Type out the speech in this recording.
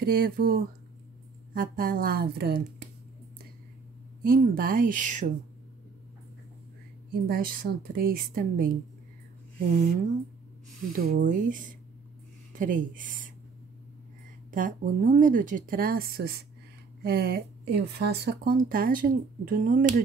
Escrevo a palavra embaixo. Embaixo são 3 também. 1, 2, 3. Tá? O número de traços, eu faço a contagem do número.